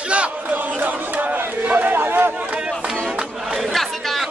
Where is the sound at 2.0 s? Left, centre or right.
Right.